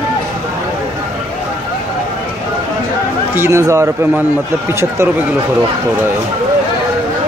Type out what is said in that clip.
3000 रुपये मन, मतलब 75 रुपये किलो फ़रोख्त हो रहा है।